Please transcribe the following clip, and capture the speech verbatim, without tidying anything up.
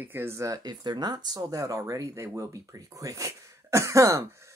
Because uh, if they're not sold out already, they will be pretty quick. Um,